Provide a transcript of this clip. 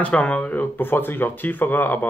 Manchmal bevorzuge ich auch tiefere, aber